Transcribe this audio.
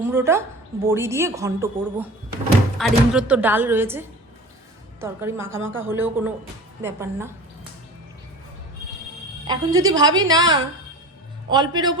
কুমড়োটা বড়ি দিয়ে ঘন্ট করব। আর ইন্দ্রর তো ডাল রয়েছে, তরকারি মাখা মাখা হলেও কোনো ব্যাপার না। এখন যদি ভাবি না অল্পের ওপর।